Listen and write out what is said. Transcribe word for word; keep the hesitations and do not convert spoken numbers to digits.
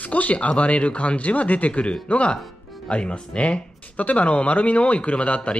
少し暴れる感じは出てくるのがありますね。例えばあの丸みの多い車だったり、